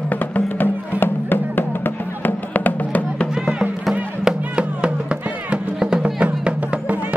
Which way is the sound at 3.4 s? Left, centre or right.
Centre.